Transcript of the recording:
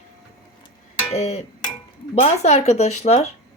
Bazı arkadaşlar